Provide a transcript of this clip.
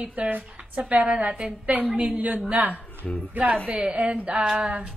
Meter sa pera natin, 10 million na. Grabe. And